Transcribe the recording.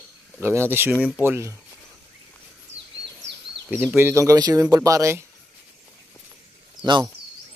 Gawin natin swimming pool. Pwede pwede itong gawin swimming pool, pare. No.